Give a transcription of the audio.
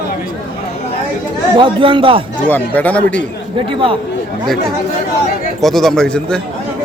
জুয়ান বা। জুয়ান, বেটা না বেটি? বেটি বা। বেটি। কত দাম রাখছেন তে?